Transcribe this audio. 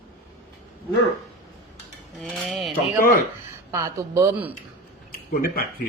นี่ นี่ สอง นี่ก็ ก้อย ปลาตัวเบิ้ม ตัวนี้8 ขีด.